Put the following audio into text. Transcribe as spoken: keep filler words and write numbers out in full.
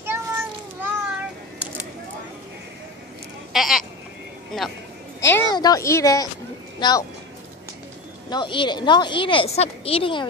Eh, eh. No. Eh, don't eat it. No. Don't eat it. Don't eat it. Stop eating everything.